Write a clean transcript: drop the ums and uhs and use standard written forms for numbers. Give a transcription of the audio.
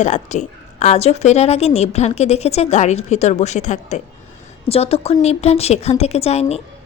রাত্রি। আজও ফেরার আগে নিভ্রানকে দেখেছে গাড়ির ভিতর বসে থাকতে। যতক্ষণ নিভ্রান সেখান থেকে যায়নি।